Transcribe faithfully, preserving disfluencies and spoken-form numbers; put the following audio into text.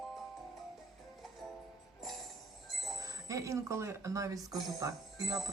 Я інколи навіть скажу так, я.